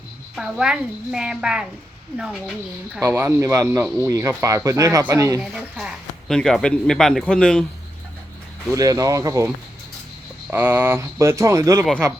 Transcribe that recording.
ปาวันแม่บ้านน้องอุ๋งอิ๋งค่ะ ปาวันแม่บ้านน้องอุ๋งอิ๋งครับฝากเพิ่นด้วยครับ อันนี้ ฝากช่องแม่ด้วยค่ะ เพิ่นก็เป็นแม่บ้านอีกคนหนึงดูแลน้องครับผมเปิดช่องด้วยหรือเปล่าครับ